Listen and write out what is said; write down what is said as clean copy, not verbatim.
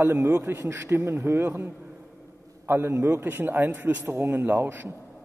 Alle möglichen Stimmen hören, allen möglichen Einflüsterungen lauschen?